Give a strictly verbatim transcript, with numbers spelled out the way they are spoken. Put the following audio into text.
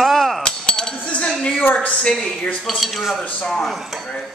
Uh, this isn't New York City. You're supposed to do another song, right?